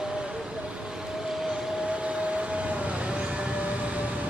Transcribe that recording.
(no speech)